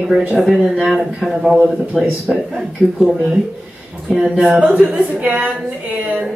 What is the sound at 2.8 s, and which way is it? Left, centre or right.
Speech, right.